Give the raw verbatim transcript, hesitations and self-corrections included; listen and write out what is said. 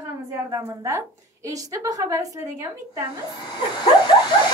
Yordamida eshitib baho berasizlar degan umiddamiz.